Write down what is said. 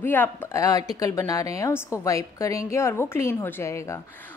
भी आप आर्टिकल बना रहे हैं उसको वाइप करेंगे और वो क्लीन हो जाएगा।